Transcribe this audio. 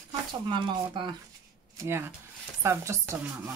I've done them all there. Yeah, so I've just done that one.